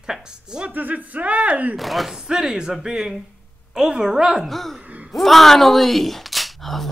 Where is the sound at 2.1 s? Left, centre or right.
Centre.